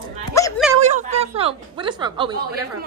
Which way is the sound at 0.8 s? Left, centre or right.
Centre.